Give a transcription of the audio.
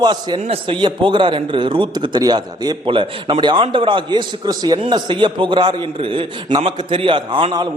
Boaz என்ன செய்ய போகிறார் என்று ரூத்துக்கு தெரியாது. அதே போல நம்முடைய ஆண்டவராக இயேசு கிறிஸ்து என்ன செய்ய போகிறார் என்று நமக்கு தெரியாது. ஆனாலும்